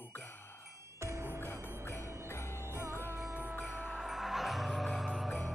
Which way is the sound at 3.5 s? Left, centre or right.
Left.